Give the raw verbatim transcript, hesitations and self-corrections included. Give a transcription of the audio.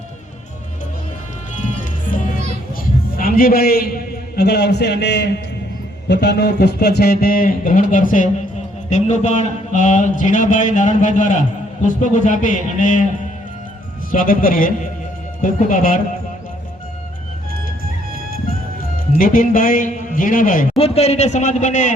રામજીભાઈ આગળ આવશે અને પોતાનું પુષ્પ છે તે ગ્રહણ કરશે. તેમનું પણ અ, ઝીણાભાઈ નારાયણભાઈ દ્વારા પુષ્પગુચ્છ આપી અને સ્વાગત કરીએ. ખૂબ ખૂબ આભાર. નીતિનભાઈ ઝીણાભાઈ. મજબૂત કઈ રીતે સમાજ બને.